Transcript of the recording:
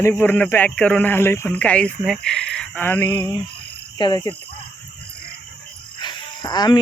आणि पूर्ण पॅक करून आलो आहे, पण काहीच नाही. आणि कदाचित आम्ही.